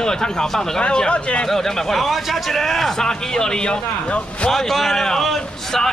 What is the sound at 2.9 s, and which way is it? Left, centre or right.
Speech, centre.